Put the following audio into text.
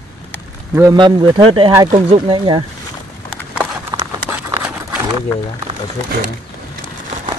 Vừa mâm vừa thớt đấy, hai công dụng đấy nhỉ. Búa ghê đó, ở trước kia.